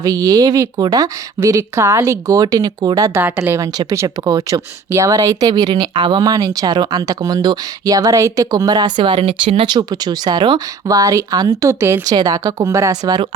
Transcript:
అవి ఏవి కూడా వీరి కాలి గోటిని కూడా దాటలేవని చెప్పి చెప్పుకోవచ్చు. ఎవరైతే వీరిని అవమానించారో అంతకుముందు, ఎవరైతే కుంభరాశి వారిని చిన్న చూపు చూశారో వారి అంతు తేల్చేదాకా కుంభరాశి వారు.